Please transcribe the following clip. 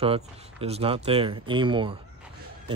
Truck is not there anymore.